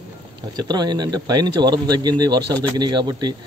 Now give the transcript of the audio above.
ఆ చిత్రం ఏంటంటే పైనుంచి వరద తగ్గింది, వర్షాలు తగ్గినాయి కాబట్టి.